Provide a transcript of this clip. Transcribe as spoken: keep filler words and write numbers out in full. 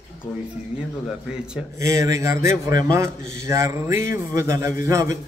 Coincidiendo la fecha. Et regardez vraiment, j'arrive dans la vision avec.